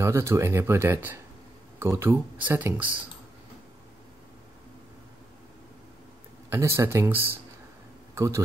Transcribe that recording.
In order to enable that, go to Settings. Under Settings, go to